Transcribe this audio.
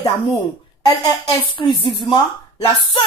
D'amour. Elle est exclusivement la seule.